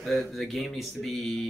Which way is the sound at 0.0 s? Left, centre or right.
Centre.